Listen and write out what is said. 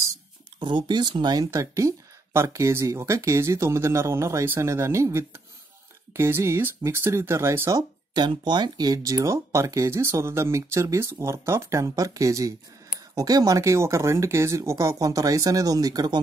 Rupees 930 per kg. Okay, KG 9.5 ఉన్న rice అనేదాన్ని with kg is mixed with rice of 10.80 per kg, so the mixture is worth of 10 per kg. Okay, మనకి ఒక 2 KG ఒక కొంత rice అనేది ఉంది, ఇక్కడ కొంత.